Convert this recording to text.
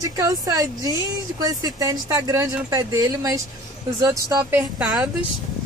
De calça jeans, com esse tênis tá grande no pé dele, mas os outros estão apertados.